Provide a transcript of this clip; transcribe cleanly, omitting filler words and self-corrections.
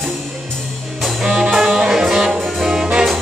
(no speech)